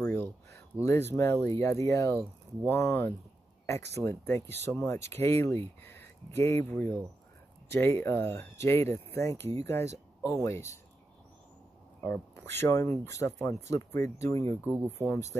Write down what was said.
Liz Melly, Yadiel, Juan, excellent. Thank you so much. Kaylee, Gabriel, Jada, thank you. You guys always are showing me stuff on Flipgrid, doing your Google Forms.